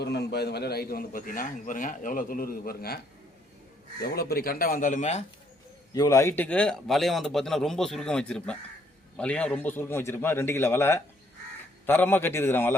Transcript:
நண்பா, இந்த வலையோட ஹைட்டு வந்து பார்த்தீங்கன்னா இங்கே பாருங்கள், எவ்வளோ துளு இருக்குது பாருங்கள். எவ்வளோ பெரிய கண்டை வந்தாலுமே இவ்வளோ ஹைட்டுக்கு வலையை வந்து பார்த்தீங்கன்னா ரொம்ப சுருக்கம் வச்சுருப்பேன். வலையும் ரொம்ப சுருக்கம் வச்சுருப்பேன். 2 கிலோ வலை தரமாக கட்டியிருக்கிறேன். வலை.